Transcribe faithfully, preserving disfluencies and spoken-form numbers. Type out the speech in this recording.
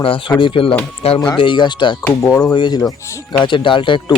আমরা সরিয়ে ফেললাম। তার মধ্যে এই গাছটা খুব বড় হয়ে গেছিলো, গাছের ডালটা একটু।